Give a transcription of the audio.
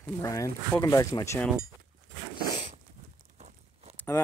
I'm Ryan. Welcome back to my channel. I'm